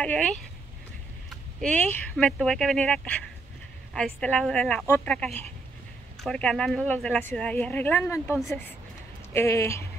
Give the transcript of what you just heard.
Ahí. Y me tuve que venir acá, a este lado de la otra calle, porque andan los de la ciudad ahí arreglando. Entonces,